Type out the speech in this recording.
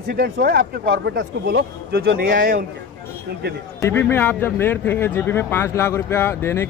Incidents हुए आपके corporators को बोलो जो जो नहीं आए हैं उनके लिए। जीबी में आप जब मेयर थे, जीबी में 5 लाख रुपया देने।